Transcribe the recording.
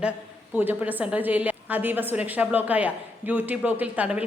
Poojappura central ജയിലിലെ അതീവ സുരക്ഷാ ബ്ലോക്കായ UT ബ്ലോക്കിൽ തടവിൽ.